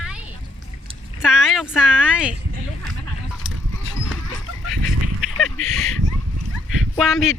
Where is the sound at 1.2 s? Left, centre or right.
Centre.